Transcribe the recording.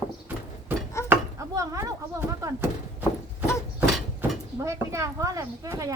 เอาบ่วงมาลูก เอาบ่วงมาก่อน บ่เฮ็ดกะอย่า พอแล้ว บ่แกะกะอย่